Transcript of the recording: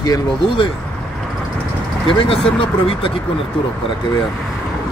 Quien lo dude, que venga a hacer una pruebita aquí con Arturo para que vean.